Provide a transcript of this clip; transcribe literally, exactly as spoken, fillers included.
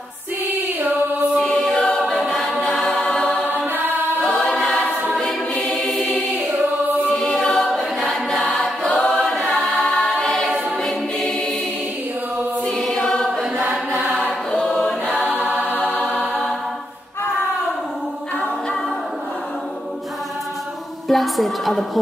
Blessed are the poor.